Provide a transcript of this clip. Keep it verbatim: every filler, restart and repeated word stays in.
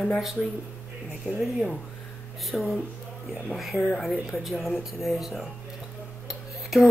I'm actually make a video. So, yeah, my hair, I didn't put gel on it today, so.